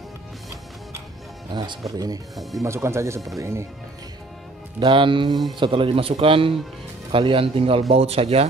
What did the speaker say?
Nah, seperti ini. Dimasukkan saja seperti ini. Dan setelah dimasukkan, kalian tinggal baut saja.